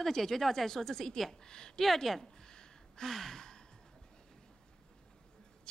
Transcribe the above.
这个解决掉再说，这是一点。第二点，唉。